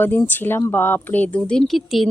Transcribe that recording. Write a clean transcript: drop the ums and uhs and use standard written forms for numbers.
কদিন ছিলাম, বাপরে, দুদিন কি তিন।